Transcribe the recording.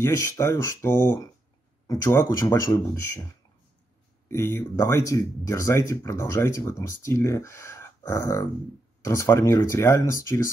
Я считаю, что у человека очень большое будущее. И давайте, дерзайте, продолжайте в этом стиле трансформировать реальность через